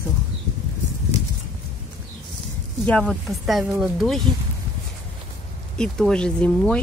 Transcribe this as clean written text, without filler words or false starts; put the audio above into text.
Я вот поставила дуги, и тоже зимой.